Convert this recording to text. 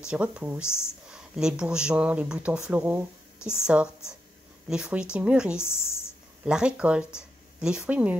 Qui repoussent, les bourgeons, les boutons floraux qui sortent, les fruits qui mûrissent, la récolte, les fruits mûrs.